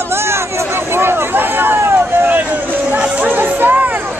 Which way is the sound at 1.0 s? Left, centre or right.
Right.